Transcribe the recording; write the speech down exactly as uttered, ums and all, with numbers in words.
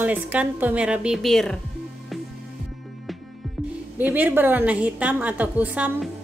Oleskan pemerah bibir. Bibir berwarna hitam atau kusam.